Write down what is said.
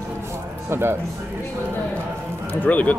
Not bad. It's really good.